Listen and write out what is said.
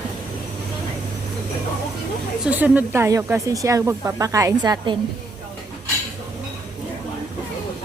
Susunod tayo kasi siya ang magpapakain sa atin.